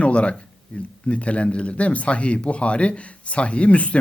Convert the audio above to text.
Olarak nitelendirilir, değil mi? Sahih Buhari, Sahih Müslim.